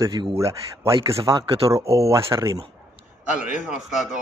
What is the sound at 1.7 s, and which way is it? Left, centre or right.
Speech, right.